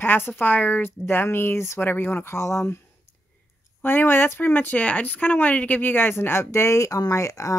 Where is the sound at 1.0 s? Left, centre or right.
Left.